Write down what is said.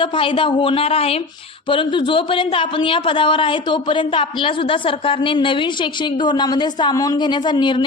फायदा होणार आहे. परंतु जोपर्यंत आपण या पदावर आहे, तोपर्यंत आपल्याला सुद्धा सरकारने नवीन शैक्षणिक धोरणामध्ये सामावून घेण्याचा निर्णय.